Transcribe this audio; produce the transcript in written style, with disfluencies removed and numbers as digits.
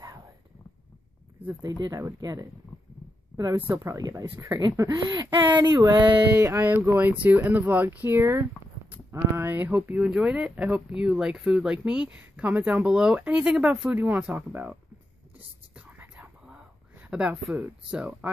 Salad. Because if they did, I would get it. But I would still probably get ice cream. Anyway, I am going to end the vlog here. I hope you enjoyed it. I hope you like food like me. Comment down below anything about food you want to talk about. Just comment down below about food. So I